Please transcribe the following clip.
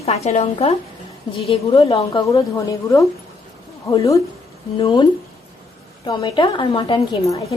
কাঁচা লঙ্কা, জিরে গুঁড়ো, লঙ্কা গুঁড়ো, ধনে গুঁড়ো, হলুদ, নুন, টমেটো আর মাটন কিমা।